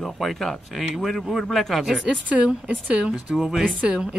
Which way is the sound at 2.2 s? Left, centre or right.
Right.